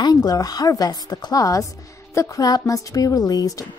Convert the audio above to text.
Angler harvests the claws, the crab must be released.